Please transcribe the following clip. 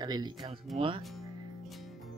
Lilitkan semua.